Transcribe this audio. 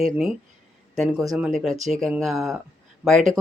దానికోసం మళ్ళీ ప్రత్యేకంగా బయట.